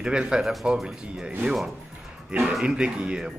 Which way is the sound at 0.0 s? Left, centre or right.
Centre.